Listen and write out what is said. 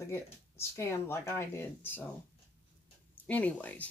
To get scammed like I did, so anyways.